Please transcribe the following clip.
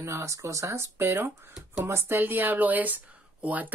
Nuevas cosas, pero como está el diablo es o.